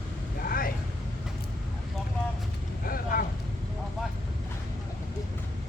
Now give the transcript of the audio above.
ได้ สองลอง เออเอา เอาไป